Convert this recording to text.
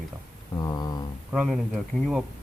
그러면 이제 경유가.